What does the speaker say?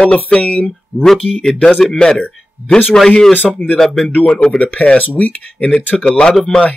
Hall of Fame, rookie, it doesn't matter. This right here is something that I've been doing over the past week, and it took a lot of my